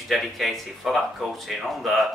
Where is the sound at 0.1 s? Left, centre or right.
Centre.